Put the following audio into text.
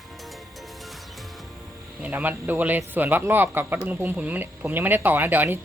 เนี่ยเรามาดูเลยส่วนวัดรอบกับวัดอุณหภูมิผมยังไม่ได้ต่อนะเดี๋ยวอันนี้